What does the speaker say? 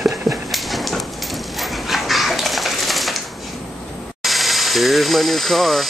Here's my new car.